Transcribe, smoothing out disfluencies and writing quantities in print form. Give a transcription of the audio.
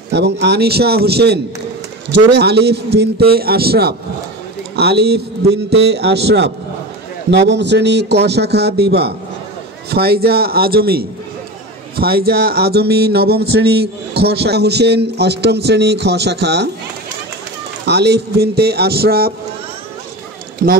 এবং আনিশা হোসেন। জোরে। আলিফ বিনতে আশরাফ, আলিফ বিনতে আশরাফ, নবম শ্রেণী ক শাখা দিবা। ফাইজা আজমি, ফাইজা আজমি, নবম শ্রেণী খ শাখা। হোসেন, অষ্টম শ্রেণী খ শাখা। আলিফ বিনতে আশরাফ।